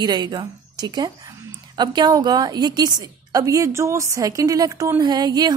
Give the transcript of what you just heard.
रहेगा, ठीक है। अब क्या होगा, अब ये जो सेकंड इलेक्ट्रॉन है ये।